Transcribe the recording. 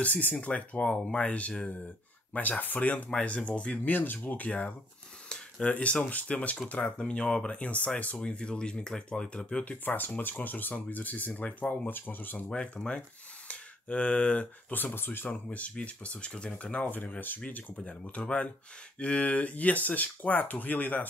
Exercício intelectual mais à frente, mais desenvolvido, menos bloqueado. Este é um dos temas que eu trato na minha obra Ensaio sobre o Individualismo Intelectual e Terapêutico. Faço uma desconstrução do exercício intelectual, uma desconstrução do ego também. Estou sempre a sugestão no começo dos vídeos para subscrever no canal, verem o resto dos vídeos, acompanhar o meu trabalho. E essas quatro realidades